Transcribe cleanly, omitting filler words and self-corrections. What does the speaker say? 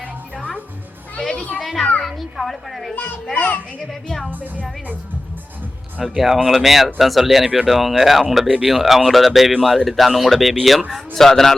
நினைக்கிறோம். பேபிஸ் இல்லைன்னு அவங்க இனி கவலைப்பட வேண்டியதில்லை. எங்கள் பேபி அவங்க பேபியாகவே நினச்சிக்கோங்க. ஓகே, அவங்களுமே அதை தான் சொல்லி அனுப்பி விட்டவங்க. அவங்களோட பேபியும் அவங்களோட பேபி மாதிரி தான் உங்களோட பேபியும். ஸோ அதனால்.